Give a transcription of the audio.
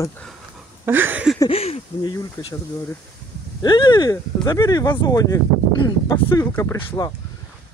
Мне Юлька сейчас говорит: иди, забери в Озоне, посылка пришла.